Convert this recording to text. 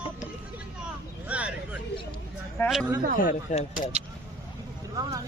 خیر، خیر، خیر۔